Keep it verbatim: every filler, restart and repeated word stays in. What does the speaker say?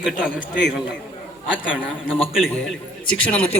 ಕಟ್ಟೋ ಅಗತ್ಯ ಇರಲ್ಲ. ಆದ ಕಾರಣ ನಮ್ಮ ಮಕ್ಕಳಿಗೆ ಶಿಕ್ಷಣ ಮತ್ತು.